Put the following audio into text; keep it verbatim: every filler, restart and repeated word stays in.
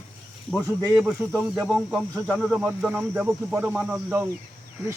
Vasudev সুতং দেবং Kansa চানুরমর্দনম Devaki পরমানন্দং।